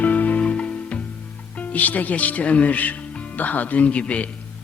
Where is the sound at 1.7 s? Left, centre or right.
Left.